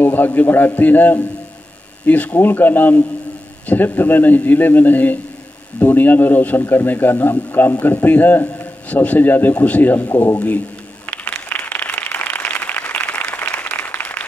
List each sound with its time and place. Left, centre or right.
0.0 s speech: left
11.1 s applause: left